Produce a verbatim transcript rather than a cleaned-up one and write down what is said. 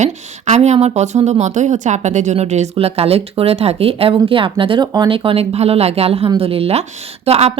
আমি আমার পছন্দ মতোই হচ্ছে আপনাদের জন্য ড্রেসগুলো কালেক্ট করে থাকি এবং কি আপনাদেরও অনেক অনেক ভালো লাগে আলহামদুলিল্লাহ। তো।